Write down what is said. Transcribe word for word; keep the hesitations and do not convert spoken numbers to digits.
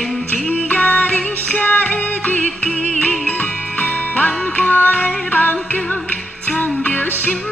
一夜你写的日记，繁华的梦中，藏著心。